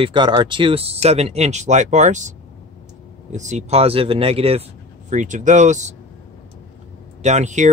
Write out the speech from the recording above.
We've got our two 7-inch light bars. You'll see positive and negative for each of those. Down here